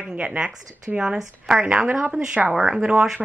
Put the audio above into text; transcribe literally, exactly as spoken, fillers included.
I can get next, to be honest. All right, now I'm gonna hop in the shower. I'm gonna wash my